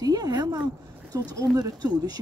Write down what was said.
Zie je, helemaal tot onder het toe. Dus je